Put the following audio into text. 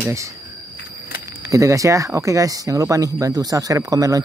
Guys. Gitu guys ya. Oke guys, jangan lupa nih bantu subscribe, komen, lonceng.